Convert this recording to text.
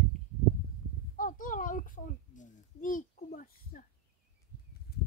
Oh, tuolla yksi on liikkumassa.